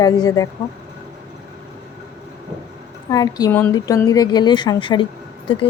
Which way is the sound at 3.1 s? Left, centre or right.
Centre.